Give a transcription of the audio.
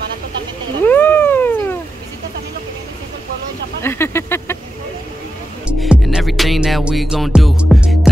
Totalmente gratis. Sí. Visita también lo que viene siendo el pueblo de Chapala. And everything that we gon' do.